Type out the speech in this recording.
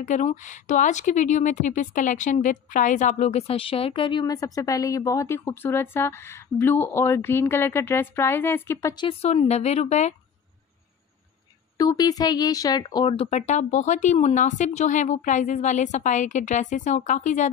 करूं तो आज की वीडियो में 3 piece collection with price आप लोगों के साथ शेयर कर रही हूं मैं। सबसे पहले ये बहुत ही खूबसूरत सा ब्लू और ग्रीन कलर का ड्रेस, प्राइस है इसकी 2590 रुपये। 2 पीस है ये, शर्ट और दुपट्टा। बहुत ही मुनासिब जो है वो प्राइजेज़ वाले सफ़ायर के ड्रेसेस हैं और काफ़ी ज़्यादा।